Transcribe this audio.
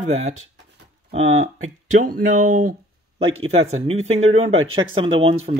That. I don't know, like, if that's a new thing they're doing, but I checked some of the ones from